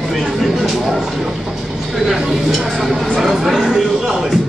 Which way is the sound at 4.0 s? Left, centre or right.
Centre.